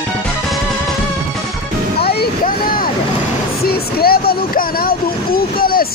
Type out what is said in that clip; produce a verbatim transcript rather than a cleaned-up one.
Aí, canalha, se inscreva no canal do Hugo.